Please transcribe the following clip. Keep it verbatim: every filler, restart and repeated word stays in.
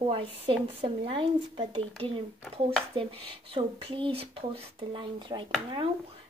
Who I sent some lines, but they didn't post them. So please post the lines right now.